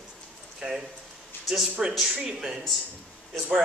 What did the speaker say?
Okay? Disparate treatment is where